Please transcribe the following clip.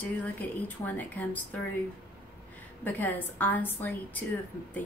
Do look at each one that comes through, because honestly, two of the